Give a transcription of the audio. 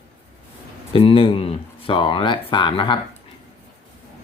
เป็น1 2และ3นะครับ